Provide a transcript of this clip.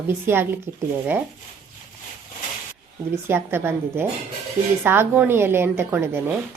ಬಿಸಿ ಆಗಲಿಕ್ಕೆ ಇಟ್ಟಿದ್ದೇವೆ. ಇದು ಬಿಸಿ ಆಗ್ತಾ ಬಂದಿದೆ. ಇಲ್ಲಿ ಸಾಗೋಣಿ ಎಲೆಯನ್ನು ತಗೊಂಡಿದ್ದೇನೆ.